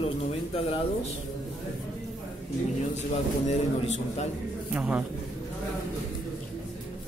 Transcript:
Los 90 grados, el muñón se va a poner en horizontal. Ajá.